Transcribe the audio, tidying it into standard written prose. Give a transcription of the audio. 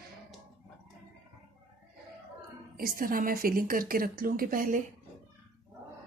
इस तरह मैं फिलिंग करके रख लूँगी पहले।